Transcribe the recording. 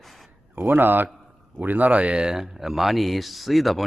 워낙 우리나라에 많이 쓰이다 보니.